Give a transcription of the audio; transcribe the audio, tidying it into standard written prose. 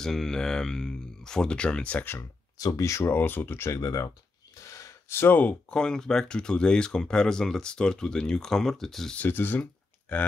For the German section. So be sure also to check that out. So going back to today's comparison, let's start with the newcomer, the Citizen.